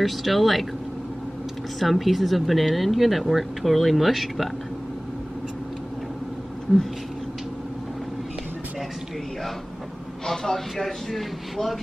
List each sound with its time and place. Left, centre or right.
0.0 s speech: centre
1.8 s speech: centre
10.2 s speech: centre